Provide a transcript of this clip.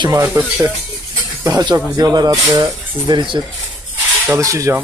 Şımartıp daha çok videolar atmaya sizler için çalışacağım.